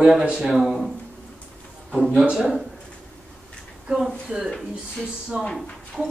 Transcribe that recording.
Pojawia się w podmiocie, Quand il se sent.